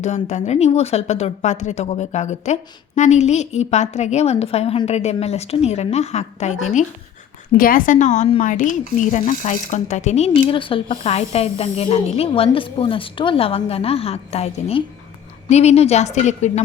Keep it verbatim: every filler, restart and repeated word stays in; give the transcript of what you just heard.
ಅಂತಂದರೆ ನೀವು ಸ್ವಲ್ಪ ದೊಡ್ಡ ಪಾತ್ರೆ ತೊಗೋಬೇಕಾಗುತ್ತೆ. ನಾನಿಲ್ಲಿ ಈ ಪಾತ್ರೆಗೆ ಒಂದು five hundred M L ಅಷ್ಟು ನೀರನ್ನು ಹಾಕ್ತಾಯಿದ್ದೀನಿ. ಗ್ಯಾಸನ್ನು ಆನ್ ಮಾಡಿ ನೀರನ್ನು ಕಾಯಿಸ್ಕೊತಾ ಇದ್ದೀನಿ. ನೀರು ಸ್ವಲ್ಪ ಕಾಯ್ತಾ ಇದ್ದಂಗೆ ನಾನಿಲ್ಲಿ ಒಂದು ಸ್ಪೂನಷ್ಟು ಲವಂಗನ ಹಾಕ್ತಾಯಿದ್ದೀನಿ. ನೀವಿನ್ನೂ ಜಾಸ್ತಿ ಲಿಕ್ವಿಡ್ನ.